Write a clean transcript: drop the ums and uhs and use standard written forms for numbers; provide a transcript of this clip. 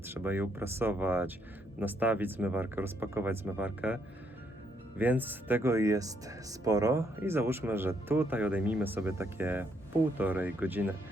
Trzeba je uprasować, nastawić zmywarkę, rozpakować zmywarkę. Więc tego jest sporo i załóżmy, że tutaj odejmijmy sobie takie półtorej godziny.